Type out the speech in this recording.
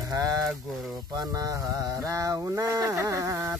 गुरु पन हराउन।